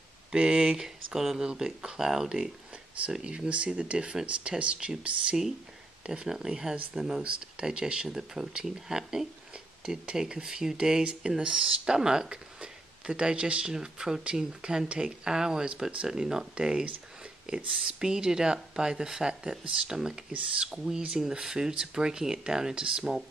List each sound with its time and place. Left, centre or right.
0.3 s speech: centre
3.3 s speech: right
17.8 s speech: centre